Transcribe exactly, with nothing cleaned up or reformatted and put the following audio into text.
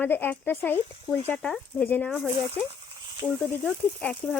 আমাদের একটা সাইড কুলচাটা ভেজে নেওয়া হয়ে গেছে, উল্টো দিকেও ঠিক একইভাবে।